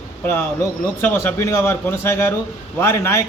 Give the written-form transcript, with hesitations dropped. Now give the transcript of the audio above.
లోక్సభ సభ్యునిగా వారు కొనసాగారు. వారి నాయక.